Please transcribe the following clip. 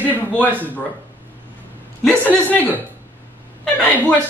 Different voices, bro. Listen to this nigga. That man voice.